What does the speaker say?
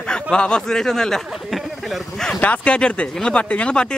ബാബാ സുരേഷ് ഒന്നല്ല. ടാസ്ക് ആയിട്ട് എടുത്ത് ഞങ്ങൾ പട്ടി.